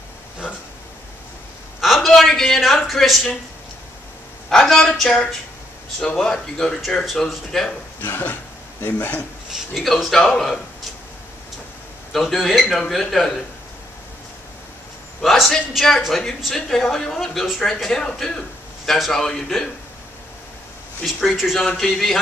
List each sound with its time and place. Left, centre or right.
1.8 s a man's voice: centre
4.5 s speech: centre
8.0 s a man's voice: left
9.5 s speech: centre
12.1 s speech: centre
15.2 s speech: centre
21.4 s speech: centre